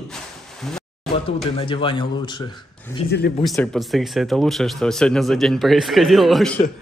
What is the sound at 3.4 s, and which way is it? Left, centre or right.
A man's voice, centre.